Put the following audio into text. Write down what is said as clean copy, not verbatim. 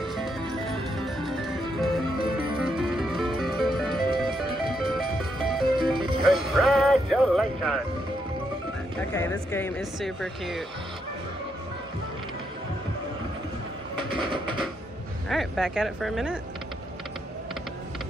Congratulations! Okay, this game is super cute. All right, back at it for a minute.